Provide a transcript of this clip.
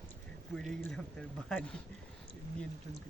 পড়ে গেলাম তার বাড়ি নিয়ন্ত্রণ।